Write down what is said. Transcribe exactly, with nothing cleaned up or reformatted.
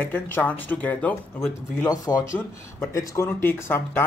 Second chance together with Wheel of Fortune, but it's going to take some time.